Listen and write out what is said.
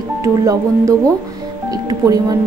একটু লবণ দেবো, একটু পরিমাণ।